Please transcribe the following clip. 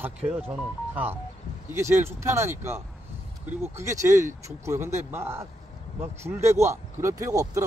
박혀요. 저는 다 이게 제일 속편하니까. 그리고 그게 제일 좋고요. 근데 막 줄 대고 그럴 필요가 없더라고요.